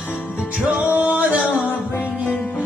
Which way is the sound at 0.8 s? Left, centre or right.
Right.